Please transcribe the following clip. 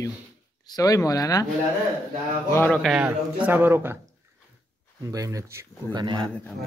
څه وایي مولانا؟ غور وکړه یار، صبر وکړه. موږ به یې لږ چک وکړه یار.